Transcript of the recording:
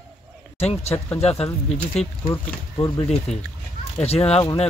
सिंह क्षेत्र पंचायत सदस्य बीडीसी पूर्व बीडीसी SDM साहब उन्हें।